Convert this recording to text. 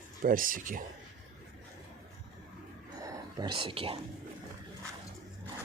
Персики. Персики.